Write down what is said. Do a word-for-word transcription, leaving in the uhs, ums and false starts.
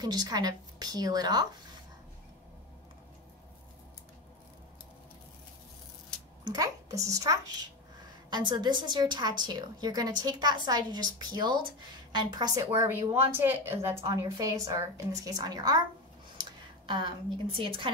Can just kind of peel it off. Okay, this is trash. And so this is your tattoo. You're gonna take that side you just peeled and press it wherever you want it, if that's on your face or in this case on your arm. Um, you can see it's kind of